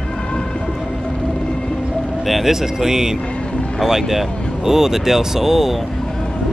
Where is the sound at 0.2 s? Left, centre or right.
Left.